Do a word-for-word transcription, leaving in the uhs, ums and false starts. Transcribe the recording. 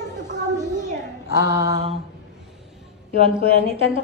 To come here. Ah, you want Kuya Nathan to